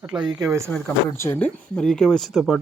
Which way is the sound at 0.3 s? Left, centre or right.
Right.